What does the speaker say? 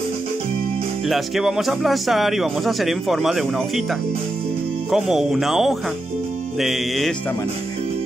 Las que vamos a aplastar y vamos a hacer en forma de una hojita, como una hoja, de esta manera.